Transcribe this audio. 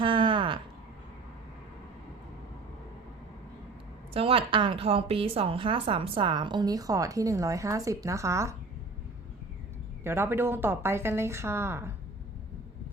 5 จังหวัดอ่างทองปี 2533 องค์นี้ขอที่ 150 นะคะ เดี๋ยวเราไปดูองค์ต่อไปกันเลยค่ะ